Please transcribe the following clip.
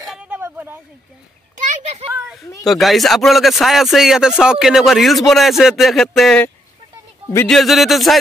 তো গাইজ, আপোনালোকে চাই আছে, ইয়াতে চাওক কেনেকুৱা ৰিলচ বনাই আছে তেখেতে ভিডিঅ'ৰ জৰিয়তে চাই।